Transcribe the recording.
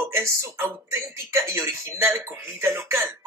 Es su auténtica y original comida local.